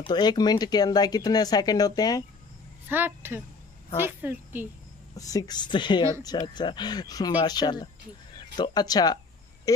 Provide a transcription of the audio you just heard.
तो 1 मिनट के अंदर कितने सेकंड होते हैं? 60। हाँ। 60। 60। अच्छा, माशाल्लाह। तो अच्छा।